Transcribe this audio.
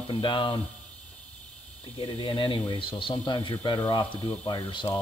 Up and down to get it in anyway, so sometimes you're better off to do it by yourself.